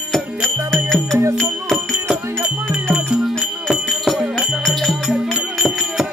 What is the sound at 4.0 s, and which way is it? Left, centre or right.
Music, centre.